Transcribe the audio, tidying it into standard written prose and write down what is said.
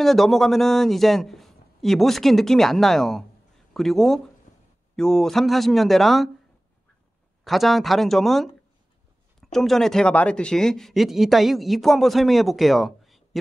40년대 넘어가면은 이젠 이 몰스킨 느낌이 안 나요. 그리고 요 3, 40년대랑 가장 다른 점은 좀 전에 제가 말했듯이 이따 입고 한번 설명해 볼게요.